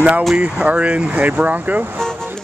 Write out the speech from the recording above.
Now we are in a Bronco.